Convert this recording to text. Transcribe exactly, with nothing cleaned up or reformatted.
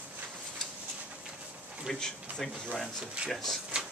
Which I think was the right answer, yes.